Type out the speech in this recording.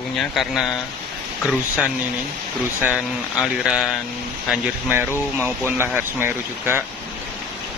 Karena gerusan ini, gerusan aliran banjir Semeru maupun lahar Semeru juga.